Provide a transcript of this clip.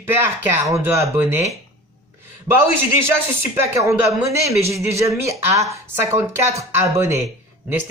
Super 42 abonnés. Bah oui, j'ai déjà ce super 42 abonnés, mais j'ai déjà mis à 54 abonnés. N'est-ce